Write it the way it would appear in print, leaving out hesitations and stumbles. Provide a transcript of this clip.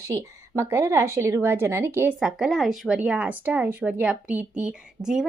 ಮಕರ ರಾಶಿಯಲ್ಲಿರುವ ಜನರಿಗೆ ಸಕಲ ಐಶ್ವರ್ಯ, ಅಷ್ಟ ಐಶ್ವರ್ಯ, ಪ್ರೀತಿ, ಜೀವನ.